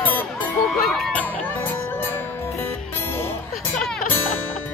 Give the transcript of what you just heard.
Oh my gosh.